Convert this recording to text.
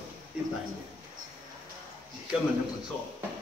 100年，根本就不错。